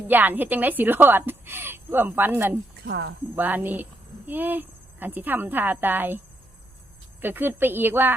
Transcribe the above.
ย้านเฮ็ดจั่งใดสิรอด ความฝันนั่น ค่ะ บาดนี้ เอ๊ะ คันสิทำท่าตาย ก็คิดไปอีกว่า